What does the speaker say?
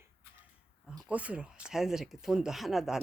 꽃으로 자연스럽게 돈도 하나도 안.